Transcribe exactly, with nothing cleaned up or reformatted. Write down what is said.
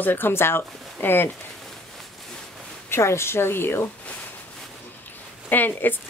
It comes out and try to show you. And it's